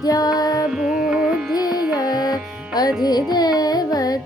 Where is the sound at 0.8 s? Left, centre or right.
Centre.